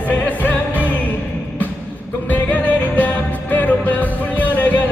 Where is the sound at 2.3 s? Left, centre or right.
Left.